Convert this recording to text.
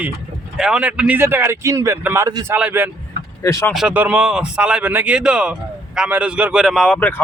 এখন একটা নিজের গাড়ি কিনবেন, মারুতি চালাইবেন, এই সংসার ধর্ম চালাইবেন নাকি? এই তো কামাই রোজগার করে মা বাপরে।